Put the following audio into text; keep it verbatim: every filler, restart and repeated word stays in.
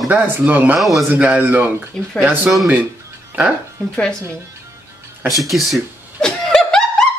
That's long. Mine wasn't that long. You're so Impress me. mean. Huh? Impress me. I should kiss you.